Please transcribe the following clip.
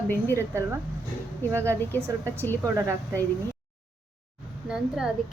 ಬೆಂದಿರುತ್ತಲ್ವ, ಇವಾಗ ಅದಕ್ಕೆ ಸ್ವಲ್ಪ ಚಿಲ್ಲಿ ಪೌಡರ್ ಹಾಕ್ತಾಯಿದ್ದೀನಿ. ನಂತರ ಅದಕ್ಕೆ.